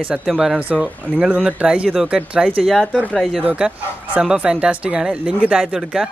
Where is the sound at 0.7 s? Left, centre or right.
Right.